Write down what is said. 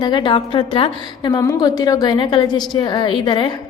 Doctor ಹತ್ರ ನಮ್ಮ ಅಮ್ಮಂಗೆ ಗೊತ್ತಿರೋ ಗೈನಕಾಲಜಿಸ್ಟ್ ಇದ್ದಾರೆ.